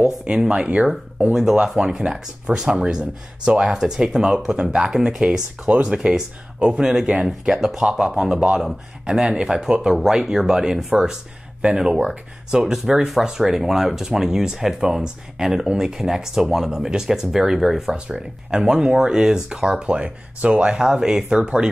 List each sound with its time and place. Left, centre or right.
0.0 s speech: centre
5.7 s speech: right
8.5 s speech: centre
17.9 s speech: centre